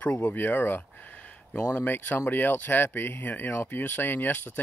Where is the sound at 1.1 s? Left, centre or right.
Left.